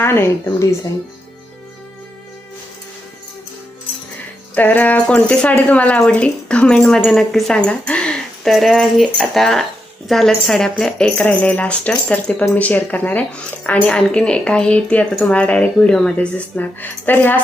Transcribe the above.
छान आहे एकदम डिझाईन. तर कोणती साडी तुम्हाला आवडली कमेंटमध्ये नक्की सांगा. तर ही आता झालंच साड्या आपल्या, एक राहिले लास्ट, तर ते पण मी शेअर करणार आहे. आणि आणखीन एक आहे, ती आता तुम्हाला डायरेक्ट व्हिडिओमध्ये दिसणार. तर ह्या.